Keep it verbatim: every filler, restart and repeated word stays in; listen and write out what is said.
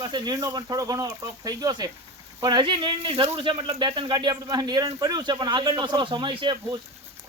પાસે નીરનો પણ થોડો ઘણો સ્ટોક થઈ ગયો છે, પણ હજી નીરની જરૂર છે. મતલબ બે ત્રણ ગાડી આપણી પાસે નિરણ પડ્યું છે, પણ આગળનો થોડો સમય છે.